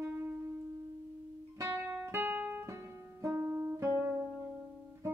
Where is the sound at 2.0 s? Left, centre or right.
Right.